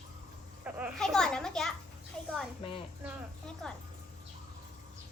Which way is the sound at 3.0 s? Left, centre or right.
Centre.